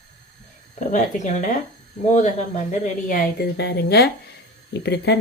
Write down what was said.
இப்போ பார்த்தீங்கன்னா மோதகம் வந்து ரெடி ஆகிட்டுது பாருங்க. இப்படித்தான்.